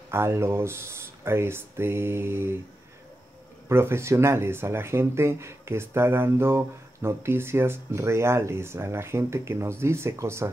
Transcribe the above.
A los profesionales, a la gente que está dando noticias reales, a la gente que nos dice cosas.